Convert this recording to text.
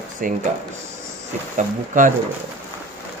Unboxing guys. Kita buka dulu.